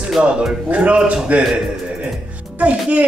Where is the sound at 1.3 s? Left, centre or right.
Right.